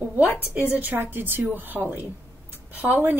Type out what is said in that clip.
What is attracted to holly? Pollination.